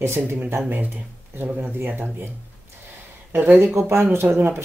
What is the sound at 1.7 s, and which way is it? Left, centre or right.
Speech, right.